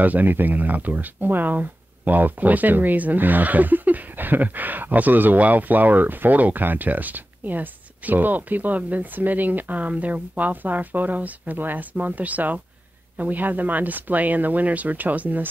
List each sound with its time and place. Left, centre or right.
0.0 s speech: right